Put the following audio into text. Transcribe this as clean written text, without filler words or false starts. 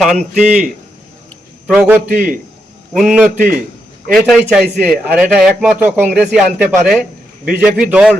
শান্তি, প্রগতি, উন্নতি এটাই চাইছে, আর এটা একমাত্র কংগ্রেসই আনতে পারে। বিজেপি দল।